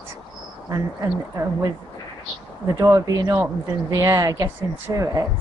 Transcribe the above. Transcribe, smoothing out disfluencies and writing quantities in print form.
and with the door being opened and the air getting to it.